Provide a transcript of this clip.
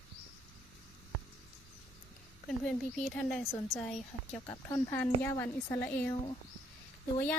เพื่อนๆพี่ๆท่านใดสนใจค่ะ เกี่ยวกับท่อนพันธุ์หญ้าหวานอิสราเอล หรือว่าหญ้า